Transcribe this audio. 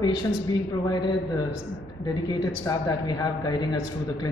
Patients being provided, the dedicated staff that we have guiding us through the clinic.